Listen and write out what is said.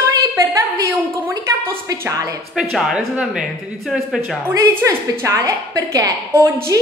Per darvi un comunicato speciale. Speciale, esattamente, edizione speciale. Un'edizione speciale perché oggi